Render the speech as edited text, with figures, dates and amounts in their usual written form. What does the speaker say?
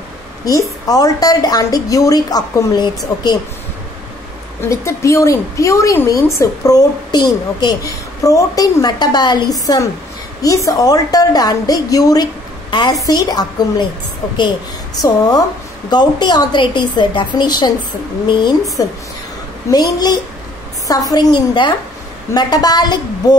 Is altered and uric accumulates. Okay, with the purine. Purine means protein. Okay, protein metabolism is altered and uric acid accumulates. Okay, so gouty arthritis definitions means mainly suffering in the metabolic.